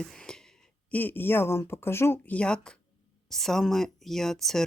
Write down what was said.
І я вам покажу, як саме я це.